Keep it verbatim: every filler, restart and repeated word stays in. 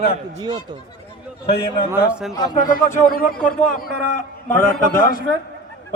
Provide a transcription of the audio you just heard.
জিও তো। সেই আপনাদের কাছে অনুরোধ করব, আপনারা মাঠের মধ্যে আসবেন।